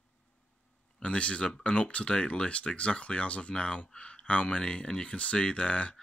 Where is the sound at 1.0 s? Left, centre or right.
Left.